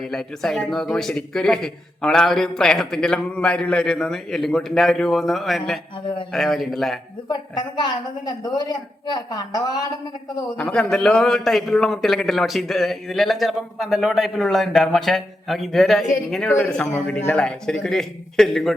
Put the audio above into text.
Light സൈഡിൽ നിന്ന് നോക്കുമ്പോ ശരിക്കൊരു നമ്മളാ ഒരു പ്രേതത്തിന്റെ എല്ലാം മാതിരിയുള്ള ഒരു എല്ലുംകോട്ടിന്റെ ആ ഒരു രൂപം തന്നെ അതുപോലെ. അതേപോലെ ഉണ്ടല്ലേ? ഇത് പെട്ടെന്ന് കാണുന്നില്ല, എന്തോ ഒരു എനിക്ക് കണ്ടപാടെന്ന് എനിക്ക് തോന്നി. നമുക്ക് എന്തെല്ലോ ടൈപ്പിലുള്ള മുട്ടയെല്ലാം കിട്ടില്ല, പക്ഷെ ഇതിലെല്ലാം ചിലപ്പം എന്തെല്ലോ ടൈപ്പിലുള്ള ഉണ്ടാകും. പക്ഷെ നമുക്ക് ഇതുവരെ ഇങ്ങനെയുള്ള ഒരു സംഭവം കിട്ടിയില്ല അല്ലേ? ശരിക്കൊരു എല്ലും.